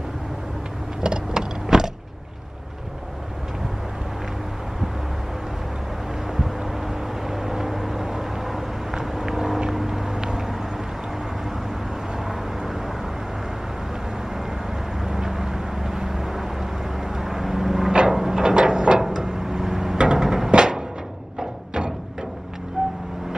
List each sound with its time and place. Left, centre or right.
1.0 s vehicle: centre
6.3 s vehicle: centre
12.3 s vehicle: centre
15.0 s vehicle: centre
17.9 s a sound: centre
20.0 s music: centre
22.8 s vehicle: centre